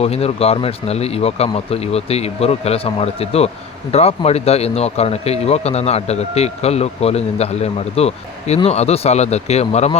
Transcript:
ಕೊಹಿನೂರ್ ಗಾರ್ಮೆಂಟ್ಸ್ನಲ್ಲಿ ಯುವಕ ಮತ್ತು ಯುವತಿ ಇಬ್ಬರೂ ಕೆಲಸ ಮಾಡುತ್ತಿದ್ದು, ಡ್ರಾಪ್ ಮಾಡಿದ್ದ ಎನ್ನುವ ಕಾರಣಕ್ಕೆ ಯುವಕನನ್ನು ಅಡ್ಡಗಟ್ಟಿ ಕಲ್ಲು ಕೋಲಿನಿಂದ ಹಲ್ಲೆ ಮಾಡಿದ್ದು, ಇನ್ನು ಅದು ಸಾಲದಕ್ಕೆ ಮರ್ಮ.